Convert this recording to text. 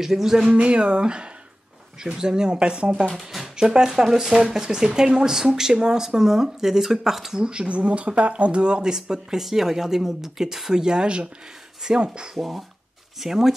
Je vais vous amener en passant par... Je passe par le sol parce que c'est tellement le souk chez moi en ce moment. Il y a des trucs partout. Je ne vous montre pas en dehors des spots précis. Et regardez mon bouquet de feuillage. C'est en quoi? C'est à moitié.